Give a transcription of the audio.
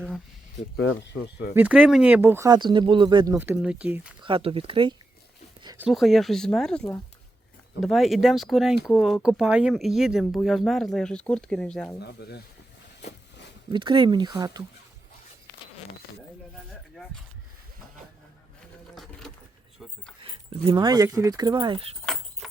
Тепер що ще? Відкрий мені, бо в хату не було видно в темноті. Хату відкрий. Слухай, я щось змерзла. Давай ідемо скоренько, копаємо і їдемо, бо я змерзла, я щось куртки не взяла. На, бери. Відкрий мені хату. Що ти? Знімай, як ти відкриваєш.